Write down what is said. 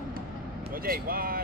Roger, 1.